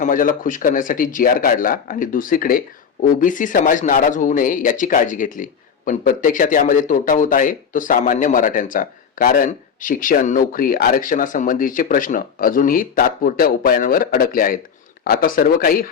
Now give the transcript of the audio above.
समाजाला खुश करण्यासाठी GR काढला आणि दुसरीकडे OBC समाज नाराज होऊ नये याची काळजी घेतली. पण प्रत्यक्षात यामध्ये तोटा होत आहे तो सामान्य मराठ्यांचा, कारण शिक्षण, नोकरी, आरक्षणासंबंधीचे प्रश्न अजूनही तात्पुरत्या उपायांवर अडकले आहेत. आता सर्व काही.